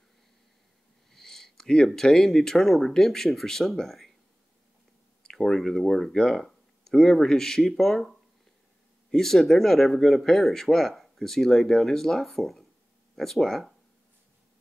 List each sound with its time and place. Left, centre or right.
1.1 s a sound: centre
2.0 s speech: centre
5.2 s speech: centre